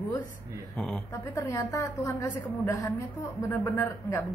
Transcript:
Tapi ternyata Tuhan kasih kemudahannya tuh bener-bener nggak.